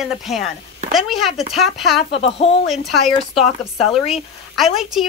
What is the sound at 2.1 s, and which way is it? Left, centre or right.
Speech, left.